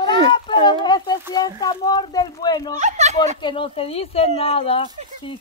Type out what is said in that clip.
Pero ese sí es amor del bueno, porque no se dice nada. Si